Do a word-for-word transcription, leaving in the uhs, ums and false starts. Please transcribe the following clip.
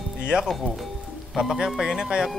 Iya kok, Bu. Bapaknya pengennya kayak.